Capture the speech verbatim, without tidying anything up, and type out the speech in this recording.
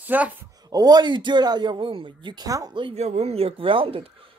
Seth, what are you doing out of your room? You can't leave your room, you're grounded.